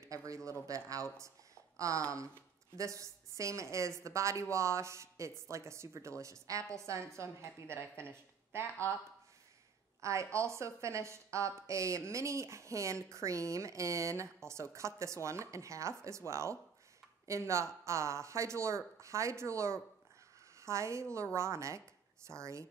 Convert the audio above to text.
Every little bit out. This same as the body wash. It's like a super delicious apple scent, so I'm happy that I finished that up. I also finished up a mini hand cream in, also cut this one in half as well, in the hyaluronic, sorry.